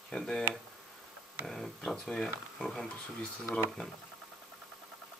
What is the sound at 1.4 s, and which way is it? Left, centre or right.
Speech, centre.